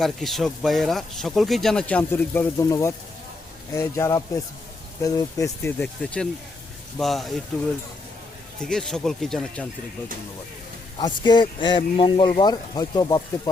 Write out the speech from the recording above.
কৃষক ভাইয়েরা সকলকেই জানাচ্ছি আন্তরিকভাবে ধন্যবাদ। যারা পেজ পেজ দিয়ে দেখতেছেন বা ইউটিউবের থেকে সকলকেই জানাচ্ছি আন্তরিকভাবে ধন্যবাদ। আজকে মঙ্গলবার, হয়তো ভাবতে পারেন।